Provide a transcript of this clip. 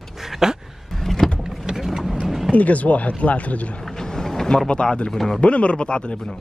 نقز واحد طلعت رجله. مربط عادل أبو نمر، أبو نمر ربط عادل أبو نمر.